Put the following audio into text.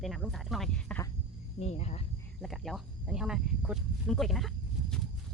ได้น้ำลงสระจักหน่อยนะคะ นี่นะคะ แล้วก็เดี๋ยวตอนนี้เข้ามาขุดหลุมกล้วยกันนะคะ